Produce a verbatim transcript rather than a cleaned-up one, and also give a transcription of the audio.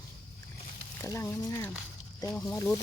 กำลังงามๆแต่ว่าหัวรุด